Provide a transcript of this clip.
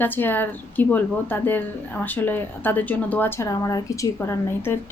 কাছে আর কি বলবো, তাদের আসলে তাদের জন্য দোয়া ছাড়া আমার আর কিছুই করার নাই। তো।